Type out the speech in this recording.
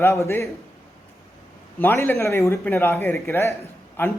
அதாவது மாநிலங்களவை உறுப்பினராக இருக்கிற.